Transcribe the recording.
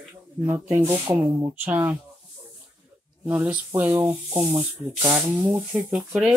No tengo como mucha, no les puedo como explicar mucho, yo creo.